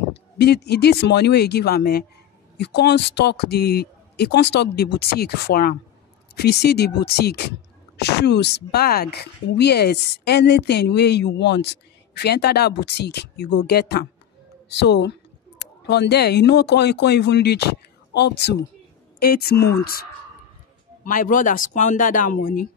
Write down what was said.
This money wey you give am, e come stock the boutique for am. If you see the boutique, shoes, bag, wears, anything wey you want, if you enter that boutique, you go get am. So from there, e no come even reach up to 8 months. My brother squander that money.